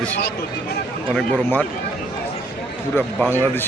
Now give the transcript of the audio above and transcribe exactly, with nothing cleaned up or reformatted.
অনেক বড় মাঠ, পুরো বাংলাদেশ।